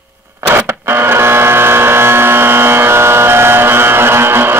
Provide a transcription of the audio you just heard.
(no speech)